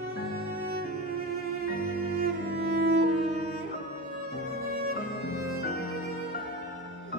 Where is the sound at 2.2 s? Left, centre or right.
Right.